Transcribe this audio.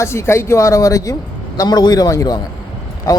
காசு கைக்கு வர வரைக்கும் நம்மளோட உயிரை வாங்கிடுவாங்க. அவங்க.